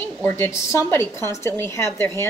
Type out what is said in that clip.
Or did somebody constantly have their hand